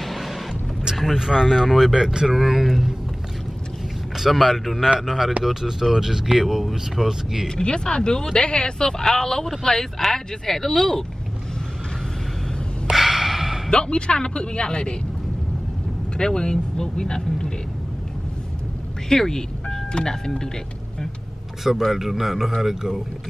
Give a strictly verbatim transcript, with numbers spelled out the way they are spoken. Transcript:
We finally on the way back to the room. Somebody do not know how to go to the store and just get what we were supposed to get. Yes, I do. They had stuff all over the place. I just had to look. Don't be trying to put me out like that. Cause that way, well, we not finna do that. Period. We not finna do that. Mm. Somebody do not know how to go.